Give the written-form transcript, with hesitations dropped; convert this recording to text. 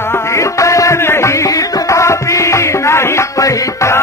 हित नहीं पापी नहीं पहचाना।